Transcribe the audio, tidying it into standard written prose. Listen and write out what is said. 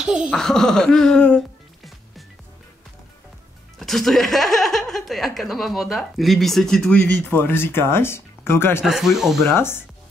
Co to je? To je jaká nová moda? Líbí se ti tvůj výtvor, říkáš? Koukáš na svůj obraz?